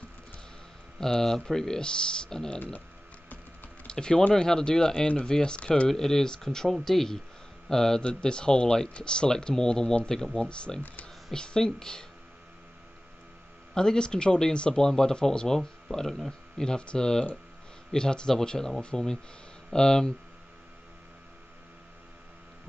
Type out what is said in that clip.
Previous, and then if you're wondering how to do that in VS Code, it is Control D. This whole like select more than one thing at once thing. I think it's Control D in Sublime by default as well, but I don't know. You'd have to double check that one for me.